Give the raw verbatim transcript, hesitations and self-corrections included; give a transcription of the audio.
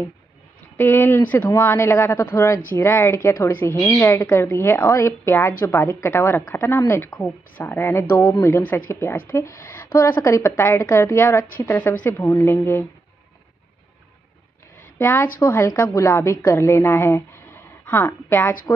तेल से धुआं आने लगा था तो थोड़ा जीरा ऐड किया, थोड़ी सी हींग ऐड कर दी है और ये प्याज जो बारीक कटा हुआ रखा था ना हमने खूब सारा, यानी दो मीडियम साइज के प्याज थे, थोड़ा सा करी पत्ता ऐड कर दिया और अच्छी तरह से इसे भून लेंगे। प्याज को हल्का गुलाबी कर लेना है। हाँ, प्याज को।